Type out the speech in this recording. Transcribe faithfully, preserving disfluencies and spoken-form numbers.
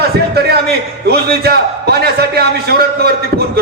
असेल तरी आम्ही उजनीच्या पाण्यासाठी आम्ही शिवरत्नवरती फोन करतो.